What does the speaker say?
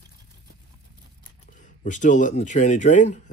We're still letting the tranny drain.